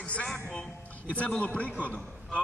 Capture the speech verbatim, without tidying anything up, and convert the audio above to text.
Example І це було прикладом.